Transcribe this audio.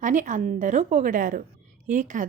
అని అందరూ పొగిడారు. ఈ కథ.